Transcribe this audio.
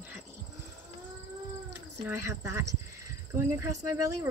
Heavy. So now I have that going across my belly. We're